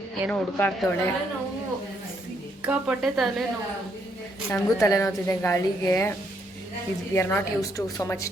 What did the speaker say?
ಏನೋ ಹುಡುಕಾಡ್ತವಳೆ. ಸಿಕ್ಕಾಪಟ್ಟೆ ತಲೆನೋವು. ನನಗೂ ತಲೆನೋವ್ತಿದೆ ಗಾಳಿಗೆ. ಇದು we are not used to so much.